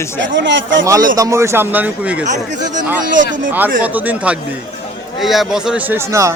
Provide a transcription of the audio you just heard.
এখন আস্তে আস্তে মালের দামও বেশি, আমদানি কমে গেছে। আর কিছুদিন গেলে নতুন উঠবে। আর কতদিন থাকবি? এই এক বছরের শেষ না।